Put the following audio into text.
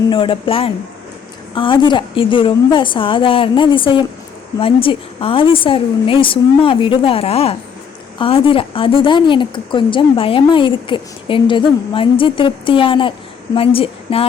என்னோட பிளான். ஆதிரா, இது ரொம்ப சாதாரண விஷயம். மஞ்சு, ஆதி சார் உன்னை சும்மா விடுவாரா? ஆதிரா, அதுதான் எனக்கு கொஞ்சம் பயமா இருக்கு என்றதும் மஞ்சு திருப்தியானாள். மஞ்சு, நான்.